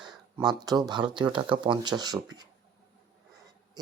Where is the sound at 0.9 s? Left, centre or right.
Centre.